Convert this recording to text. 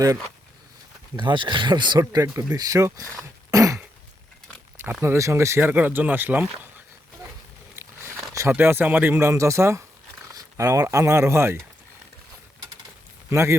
ঘাস কাটার ছোট্ট একটা দৃশ্য আপনাদের সঙ্গে শেয়ার করার জন্য আসলাম। সাথে আছে আমার ইমরান চাচা আর আমার আনার ভাই, নাকি?